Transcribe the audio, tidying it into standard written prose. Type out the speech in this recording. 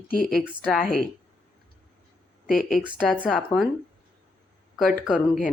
किती एक्स्ट्रा आहे ते एक्स्ट्राचं आपण कट करून घेणार.